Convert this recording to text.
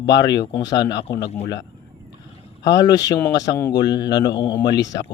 Baryo kung saan ako nagmula. Halos yung mga sanggol na noong umalis ako.